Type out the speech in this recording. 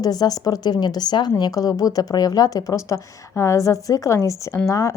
За спортивні досягнення, коли ви будете проявляти просто зацикленість на